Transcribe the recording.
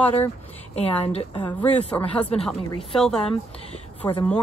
Water, and Ruth or my husband helped me refill them for the morning.